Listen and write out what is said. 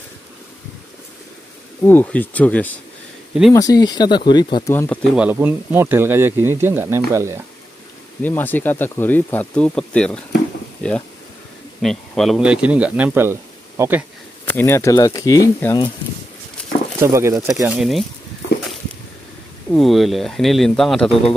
Hijau guys. Ini masih kategori batuan petir, walaupun model kayak gini dia nggak nempel ya. Ini masih kategori batu petir ya. Nih, walaupun kayak gini nggak nempel. Oke, ini ada lagi yang coba kita cek yang ini. Ini lintang ada total.